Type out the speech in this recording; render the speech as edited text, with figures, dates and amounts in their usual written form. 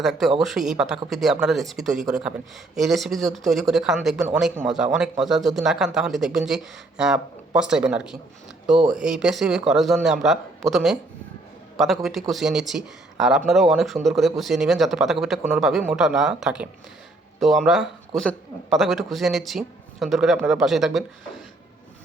থাকতে অবশ্যই এই পাতাকপি দিয়ে আপনারা রেসিপি তৈরি করে খাবেন। এই রেসিপি যদি তৈরি করে খান দেখবেন অনেক মজা, অনেক মজা। যদি না খান তাহলে দেখবেন যে পস্তাইবেন আর কি। তো এই রেসিপি করার জন্য আমরা প্রথমে পাতাকপিটি কুচিয়ে নিচ্ছি, আর আপনারাও অনেক সুন্দর করে কুচিয়ে নেবেন যাতে পাতাকপিটা কোনোভাবেই মোটা না থাকে। তো আমরা পাতাকপিটা কুচিয়ে নিচ্ছি সুন্দর করে, আপনারা পাশেই থাকবেন।